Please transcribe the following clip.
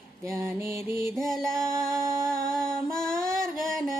त्याने दिधला मार्ग.